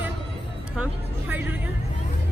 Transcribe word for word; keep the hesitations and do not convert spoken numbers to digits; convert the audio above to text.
Huh? How you do it again?